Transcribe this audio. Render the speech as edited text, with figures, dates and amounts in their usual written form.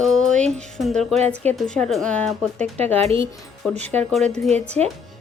তো এই সুন্দর করে আজকে তুষার প্রত্যেকটা গাড়ি পরিষ্কার করে ধুয়েছে।